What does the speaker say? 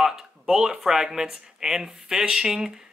Bullet fragments and fishing.